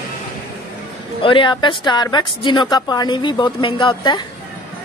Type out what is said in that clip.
और यहाँ पे स्टारबक्स, जिन्हों का पानी भी बहुत महंगा होता है।